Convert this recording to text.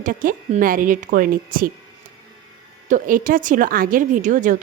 এটাকে ম্যারিনেট করে নিচ্ছি। তো এটা ছিল আগের ভিডিও, যেহেতু।